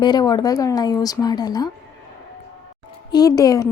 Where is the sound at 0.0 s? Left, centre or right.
Centre.